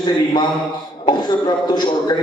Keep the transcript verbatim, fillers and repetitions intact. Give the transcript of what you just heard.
ইমাম, অবসরপ্রাপ্ত সরকারি।